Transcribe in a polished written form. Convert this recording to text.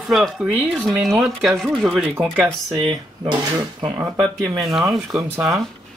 Fleurs cuisent, mes noix de cajou, je veux les concasser. Donc je prends un papier ménage comme ça.